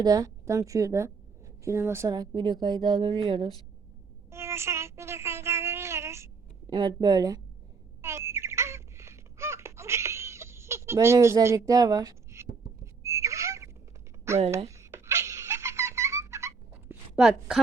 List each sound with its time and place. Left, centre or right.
0.0 s a woman's voice: centre
4.3 s a sound: centre
14.3 s speech: centre
14.7 s giggle: centre